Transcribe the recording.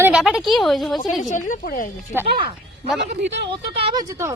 মানে ব্যাপারটা কি হয়েছে কি? চললে পড়ে গেছে। আমাকে ভিতরে অতটা আবার যেতে হবে।